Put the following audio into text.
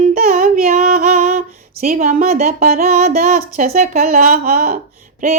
హంతవ్యాః శివమదపరాధాశ్చ సకలాః.